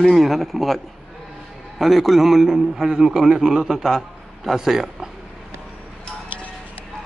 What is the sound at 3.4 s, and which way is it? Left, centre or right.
Speech, centre.